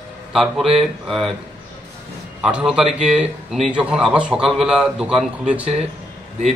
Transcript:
তারপরে 18 তারিখে উনি যখন আবার সকালবেলা দোকান খুলেছে, এই।